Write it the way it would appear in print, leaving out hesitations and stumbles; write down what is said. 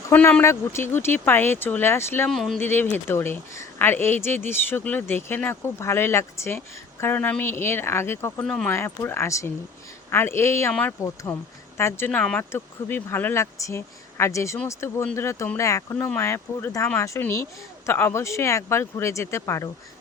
এখন আমরা গুটি গুটি পায়ে চলে আসলাম মন্দিরের ভেতরে। আর এই যে দৃশ্যগুলো দেখে না খুব ভালোই লাগছে, কারণ আমি এর আগে কখনো মায়াপুর আসিনি, আর এই আমার প্রথম, তার জন্য আমার তো খুবই ভালো লাগছে। আর যে সমস্ত বন্ধুরা তোমরা এখনও মায়াপুর ধাম আসোনি, তো অবশ্যই একবার ঘুরে যেতে পারো।